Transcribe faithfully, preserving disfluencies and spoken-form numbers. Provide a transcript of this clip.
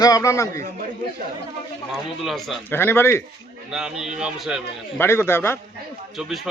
আপনার নাম কি? মাহমুদুল হাসান। এখানে বাড়ি? না, আমি ইমাম সাহেব এখানে। বাড়ি কোথায় আপনার? চব্বিশ।